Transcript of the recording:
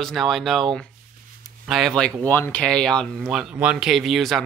Now I know I have like 1K on 1K views on